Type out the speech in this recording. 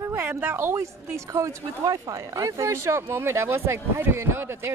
Everywhere, and there are always these codes with Wi-Fi. I For a short moment, I was like, why do you know that there's